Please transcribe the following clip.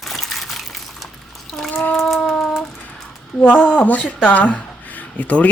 아, 와, 멋있다. 이 돌.